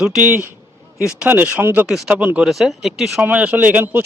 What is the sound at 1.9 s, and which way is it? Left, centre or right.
Speech, centre.